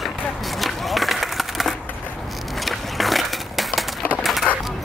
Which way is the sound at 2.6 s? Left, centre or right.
Centre.